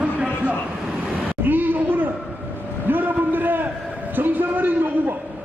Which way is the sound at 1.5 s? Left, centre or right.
Right.